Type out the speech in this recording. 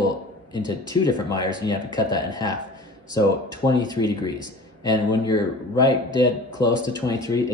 Into two different miters, and you have to cut that in half. So 23 degrees. And when you're right dead close to 23,